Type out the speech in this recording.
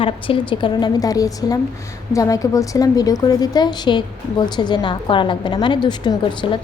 খারাপ ছিল, যে কারণে আমি দাঁড়িয়েছিলাম। জামাইকে বলছিলাম ভিডিও করে দিতে, সে বলছে যে না করা লাগবে না, মানে দুষ্টুমি করছিল।